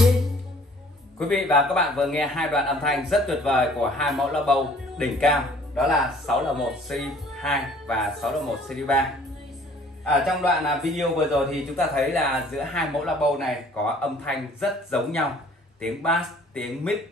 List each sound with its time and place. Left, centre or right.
1.3 s a man's voice: centre
10.2 s a man's voice: centre